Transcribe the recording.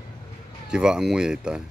Kivah ngui ahitai.